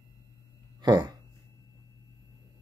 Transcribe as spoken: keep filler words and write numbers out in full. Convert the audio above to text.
Huh.